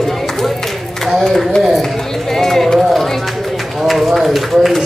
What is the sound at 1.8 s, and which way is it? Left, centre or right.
Run, centre.